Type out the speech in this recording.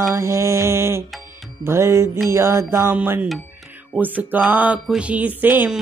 है। भर दिया दामन उसका खुशी से।